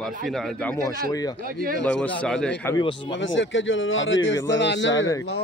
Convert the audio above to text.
عارفين يعني دعموها شوية. الله يوسع عليك حبيبي أستاذ محمود، حبيبي الله يوسع عليك.